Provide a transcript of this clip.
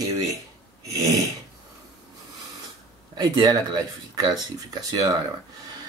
Ahí te da la clasificación.